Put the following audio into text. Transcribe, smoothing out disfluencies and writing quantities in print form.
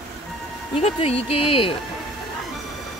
이것도 이게.